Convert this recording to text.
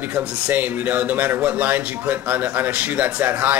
Becomes the same, you know, no matter what lines you put on a shoe that's that high.